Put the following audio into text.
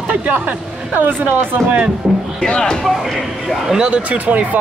My God, that was an awesome win. Another 225.